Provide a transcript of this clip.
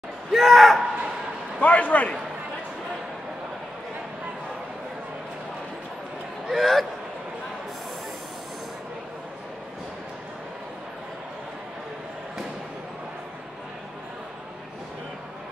Yeah! Fire's ready. Yeah!